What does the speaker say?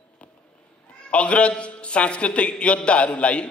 अग्रज सांस्कृतिक योद्धाहरूलाई।